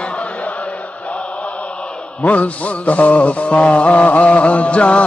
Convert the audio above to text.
Mustafa.